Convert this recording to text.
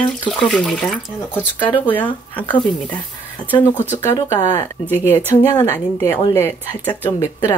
2컵입니다. 고춧가루고요. 1컵입니다. 저는 고춧가루가 이제 이게 청량은 아닌데 원래 살짝 좀 맵더라고요.